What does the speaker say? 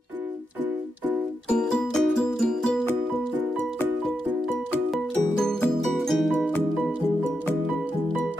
(no speech)